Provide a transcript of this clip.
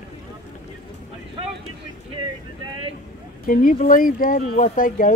Can you believe, Daddy, what they go